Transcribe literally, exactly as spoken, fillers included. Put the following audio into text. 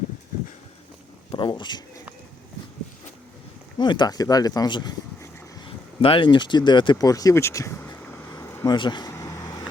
Праворуч. Ну і так, і далі там вже. Далі, ніж ті дев'ятиповерхівочки. Ми вже.